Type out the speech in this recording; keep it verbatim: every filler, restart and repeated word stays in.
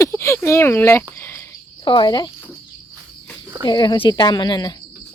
ยิ้มเลย คอยได้ เออเออเขาสิตามอันนั้นนะ